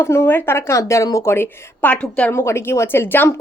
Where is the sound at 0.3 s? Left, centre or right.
Left.